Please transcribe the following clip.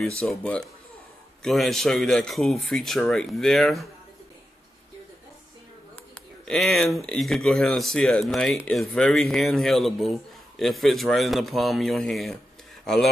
So, but go ahead and show you that cool feature right there. And you can go ahead and see at night. It's very handheldable. It fits right in the palm of your hand. I love